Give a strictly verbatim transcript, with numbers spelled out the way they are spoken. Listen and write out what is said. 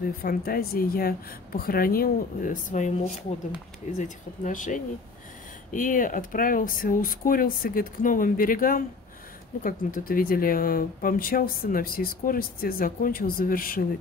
Фантазии я похоронил своим уходом из этих отношений и отправился, ускорился, говорит, к новым берегам. Ну, как мы тут видели, помчался на всей скорости, закончил, завершил.